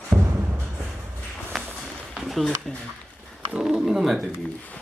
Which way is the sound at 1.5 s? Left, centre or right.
Centre.